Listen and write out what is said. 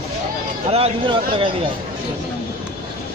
আরে দুজন মাত্র গায়ে।